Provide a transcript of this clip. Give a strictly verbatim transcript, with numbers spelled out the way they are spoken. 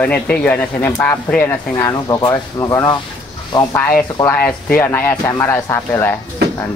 Ini Dik, ya ana sing ning pabrik, ana sing anu, pokoke mengkono wong pake sekolah S D, anake S M A ra sampe le.